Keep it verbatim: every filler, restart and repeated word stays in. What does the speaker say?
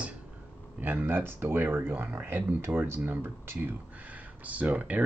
And that's the way we're going. We're heading towards number two. So